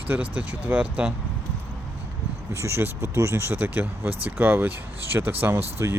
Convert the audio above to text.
404. Якщо щось потужніше таке вас цікавить, ще так само стоїть.